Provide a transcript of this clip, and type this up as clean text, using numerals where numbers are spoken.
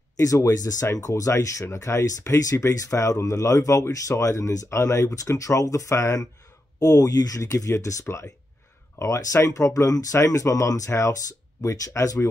Is always the same causation, okay? It's the PCB's failed on the low voltage side and is unable to control the fan or usually give you a display. All right, same problem, same as my mum's house, which, as we